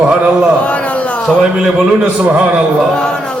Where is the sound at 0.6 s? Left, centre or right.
Centre.